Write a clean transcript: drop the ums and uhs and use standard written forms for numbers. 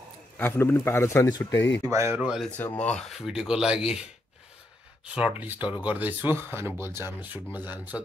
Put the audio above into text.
आफ्नो पनि पारो छ नि छुट्टै। भाइहरू, अहिले चाहिँ म भिडियोको लागि सर्ट लिस्टहरू गर्दैछु अनि भोलि चाहिँ हामी सुटमा जान्छ।